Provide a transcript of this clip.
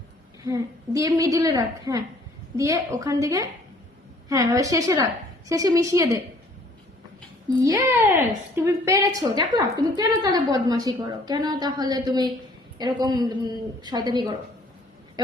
হ্যাঁ, দিয়ে মিডিলে রাখ। হ্যাঁ, দিয়ে ওখান থেকে, হ্যাঁ, এবার শেষে রাখ, শেষে মিশিয়ে দে। ইয়েস, তুমি পেরেছো। দেখলাম, তুমি কেন তাহলে বদমাশি করো? কেন তাহলে তুমি এরকম শয়তানি করো?